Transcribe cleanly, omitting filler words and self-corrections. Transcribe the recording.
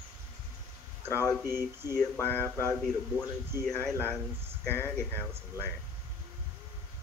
ក្រោយពីព្យាបាលក្រោយពីរបួសនឹងជាហើយឡើងស្កាគេហៅសម្លាក។